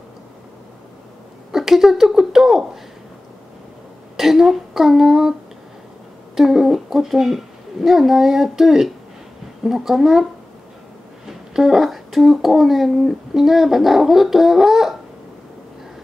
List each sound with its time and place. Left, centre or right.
1.5 s a woman's voice: centre
4.2 s a woman's voice: centre
6.3 s a woman's voice: centre
11.2 s speech: centre